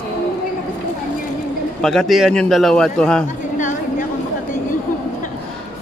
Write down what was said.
Paghatian yung dalawa to ha. Hindi ako makatigil.